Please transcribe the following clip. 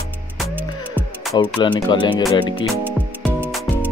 Outline निकालेंगे red की।